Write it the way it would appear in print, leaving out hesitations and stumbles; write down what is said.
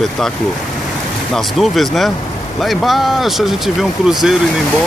Espetáculo nas nuvens, né? Lá embaixo a gente vê um cruzeiro indo embora.